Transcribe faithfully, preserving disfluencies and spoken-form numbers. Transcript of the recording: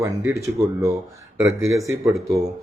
വണ്ടി ഇടിച്ച് കൊല്ലോ, ഡ്രഗ് കേസിൽ പെടുത്തുവോ.